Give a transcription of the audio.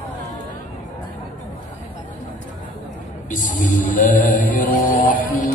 بسم الله الرحمن.